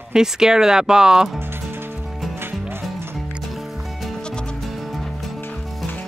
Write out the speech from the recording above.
He's scared of that ball.